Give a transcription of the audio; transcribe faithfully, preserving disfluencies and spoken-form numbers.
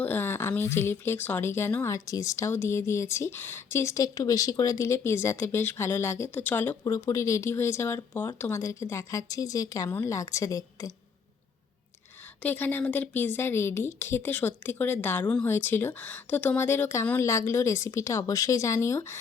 আমি chilli flakes, oregano আর চিজটাও দিয়ে দিয়েছি। চিজটা একটু বেশি করে দিলে পিৎজাতে বেশ ভালো লাগে। তো চলো, পুরোপুরি রেডি হয়ে যাওয়ার পর তোমাদেরকে দেখাচ্ছি যে কেমন লাগছে দেখতে। তো এখানে আমাদের পিৎজা রেডি। খেতে সত্যি করে দারুণ হয়েছিল। তো তোমাদেরও কেমন লাগলো রেসিপিটা অবশ্যই জানিও।